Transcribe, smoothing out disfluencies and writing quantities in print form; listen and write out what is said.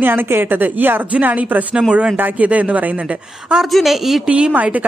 ാണ് കേട്ടത്. ഈ അർജുനാണ് ഈ പ്രശ്നം മുഴുവൻ ഉണ്ടാക്കിയത് എന്ന് പറയുന്നുണ്ട്. അർജുനെ ഈ ടീമായിട്ട്